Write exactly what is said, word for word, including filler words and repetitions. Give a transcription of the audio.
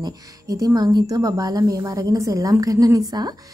ඉතින් මං හිතුවා බබාලා මේවා අරගෙන සෙල්ලම් කරන නිසා.